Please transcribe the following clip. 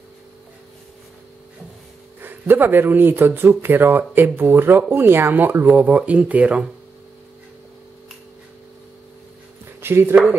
Dopo aver unito zucchero e burro, uniamo l'uovo intero. Ci ritroveremo.